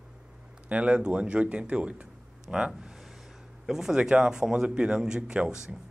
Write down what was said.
Ela é do ano de 88, né? Eu vou fazer aqui a famosa pirâmide de Kelsen.